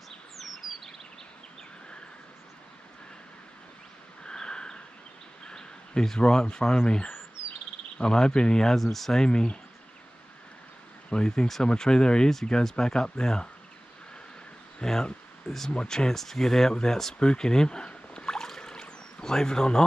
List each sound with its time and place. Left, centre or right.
4.2 s a sound: centre
5.4 s bird: centre
6.8 s speech: left
8.7 s speech: centre
9.2 s speech: centre
11.1 s speech: centre
14.8 s speech: centre
17.2 s a sound: left